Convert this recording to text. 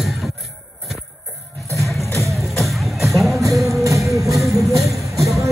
Dharan.